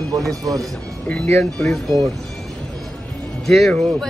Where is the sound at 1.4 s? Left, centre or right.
Centre.